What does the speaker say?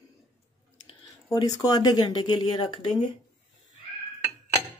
और इसको आधे घंटे के लिए रख देंगे।